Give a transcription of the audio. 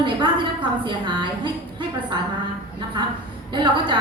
ไหนบ้างที่รับความเสียหายให้ประสานมานะคะ แล้วเราก็จะ